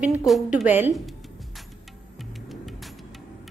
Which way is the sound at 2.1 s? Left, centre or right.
Centre.